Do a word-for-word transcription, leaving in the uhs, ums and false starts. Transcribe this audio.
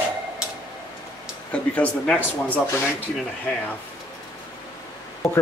Because the next one's up for nineteen and a half.